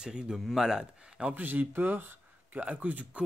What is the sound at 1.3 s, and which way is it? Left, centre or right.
Speech, right.